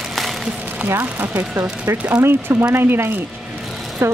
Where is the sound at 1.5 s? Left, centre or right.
Right.